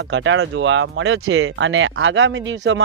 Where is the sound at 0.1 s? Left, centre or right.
Right.